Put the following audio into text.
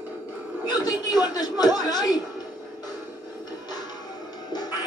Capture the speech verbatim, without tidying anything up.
You think you are the smart guy?